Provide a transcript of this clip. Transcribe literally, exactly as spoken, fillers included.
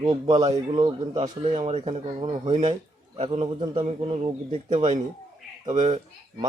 রোগবালাই এগুলো কিন্তু আসলেই আমার এখানে কখনো হয় নাই, এখনও পর্যন্ত আমি কোনো রোগ দেখতে পাইনি। তবে।